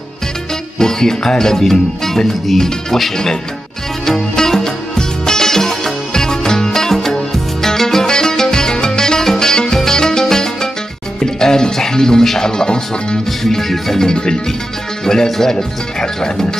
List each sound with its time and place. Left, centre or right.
0.7 s speech: centre
4.0 s music: centre
12.4 s speech: left
13.4 s speech: centre
14.0 s speech: left